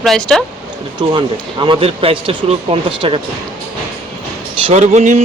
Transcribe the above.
প্রাইসটা? 200। আমাদের প্রাইসটা শুরু 50 টাকা থেকে। সর্বনিম্ন।